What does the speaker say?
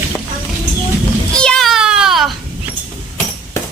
Ja!